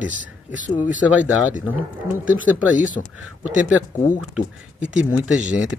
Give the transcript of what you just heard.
Isso é vaidade. Nós não temos tempo para isso. O tempo é curto e tem muita gente.